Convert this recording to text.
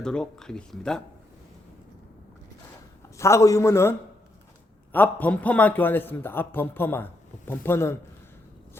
하도록 하겠습니다. 사고 유무는 앞 범퍼만 교환했습니다. 앞 범퍼만. 범퍼는